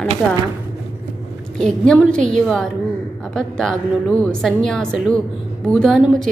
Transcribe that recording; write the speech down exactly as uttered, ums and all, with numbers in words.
అనగా యజ్ఞములు చెయ్యవారు, అపత్తాగ్నులు, సన్యాసులు, భూదానము.